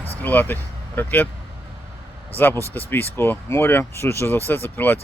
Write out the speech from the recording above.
З крилатих ракет. Запуск Каспійського моря. Швидше за все, це крилаті.